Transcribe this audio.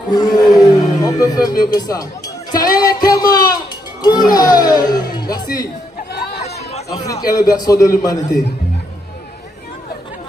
On peut faire mieux que ça. Tchaïle Kema. Merci. L'Afrique est le berceau de l'humanité.